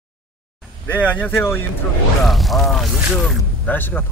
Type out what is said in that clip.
네, 안녕하세요. 이음트럭입니다. 요즘 날씨가